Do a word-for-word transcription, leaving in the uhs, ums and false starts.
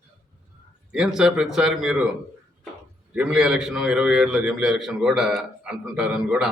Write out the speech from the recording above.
ఏం సార్, ప్రతిసారి మీరు జమిలీ ఎలక్షన్, ఇరవై ఏడులో జమిలీ ఎలక్షన్ కూడా అంటుంటారని కూడా.